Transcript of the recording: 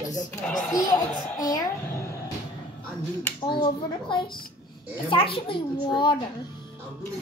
See, it's air all over the place. It's actually water.